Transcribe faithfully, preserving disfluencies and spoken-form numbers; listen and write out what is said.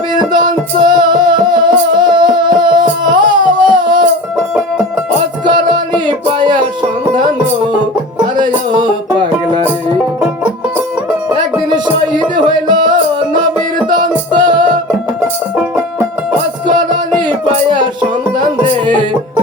দন্ত অস্করণী পায়া সন্ধান, আরে ও পাগলা রে। একদিন শহীদ হইল নবীর দন্ত, অস্করণী পায়া সন্ধান রে।